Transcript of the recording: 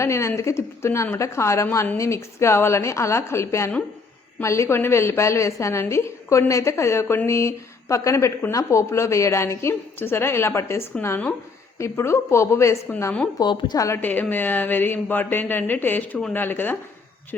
నేను అందుకే తిప్పుతున్నాను అనమాట. కారం అన్నీ మిక్స్ కావాలని అలా కలిపాను. మళ్ళీ కొన్ని వెల్లిపాయలు వేసానండి. కొన్ని అయితే కొన్ని పక్కన పెట్టుకున్న పోపులో వేయడానికి. చూసారా, ఇలా పట్టేసుకున్నాను. ఇప్పుడు పోపు వేసుకుందాము. పోపు చాలా వెరీ ఇంపార్టెంట్ అండి, టేస్ట్ ఉండాలి కదా.